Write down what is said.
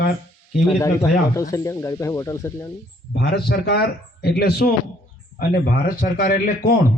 કેવી રીતના થયા? ગાડી પાસે બોટલ છે લેવાની, ગાડી પાસે બોટલ છે લેવાની. ભારત સરકાર એટલે શું અને ભારત સરકાર એટલે કોણ?